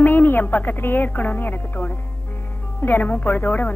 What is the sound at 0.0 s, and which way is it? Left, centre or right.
Speech, left.